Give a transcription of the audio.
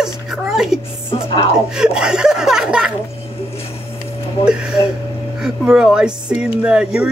Christ! Ow. Bro, I seen that. You were